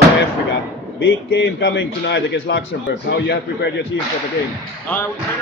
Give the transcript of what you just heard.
Africa. Big game coming tonight against Luxembourg. How you have prepared your team for the game? We